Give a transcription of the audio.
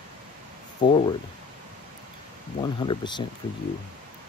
Forward, 100% for you.